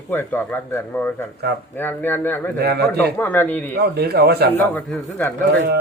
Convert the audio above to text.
กล้วยตอกหลักแดนมาว่าซั่น ครับ แม่นแม่นแม่นไม่ใช่ แม่นแล้ว คนตกมาแม่นอีดี เราดึกเอาว่าสั่น เราก็ถือคือกันเราได้